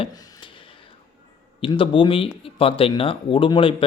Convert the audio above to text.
இந்த பூமி பார்த்திங்கன்னா உடுமலைப்பேட்டை.